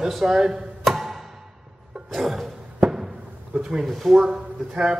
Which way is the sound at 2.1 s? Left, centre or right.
Centre.